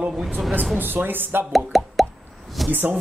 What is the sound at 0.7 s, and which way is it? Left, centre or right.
Speech, right.